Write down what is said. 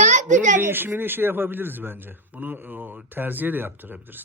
Bunun değişimini şey yapabiliriz bence. Bunu terziye de yaptırabiliriz.